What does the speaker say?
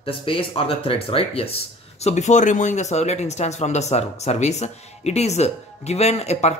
The space or the threads, right? Yes. So before removing the servlet instance from the service, it is given a